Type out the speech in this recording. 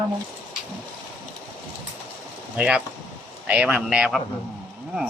นี่ครับ เตะมาแนบครับ